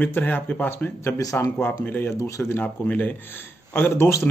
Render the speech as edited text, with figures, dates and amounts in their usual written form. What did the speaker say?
मित्र है आपके पास में, जब भी शाम को आप मिले या दूसरे दिन आपको मिले, अगर दोस्त।